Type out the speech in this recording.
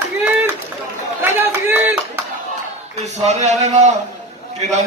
صغیر، راجہ صغیر۔ یہ سارے آنے نا کہ راجہ۔